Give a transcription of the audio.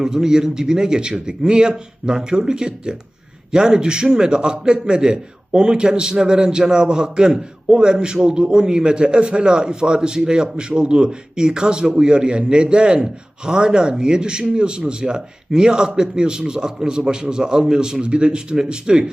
Yurdunu yerin dibine geçirdik. Niye? Nankörlük etti. Yani düşünmedi, akletmedi. Onu kendisine veren Cenab-ı Hakk'ın o vermiş olduğu o nimete efela ifadesiyle yapmış olduğu ikaz ve uyarıya neden hala niye düşünmüyorsunuz ya? Niye akletmiyorsunuz, aklınızı başınıza almıyorsunuz? Bir de üstüne üstlük.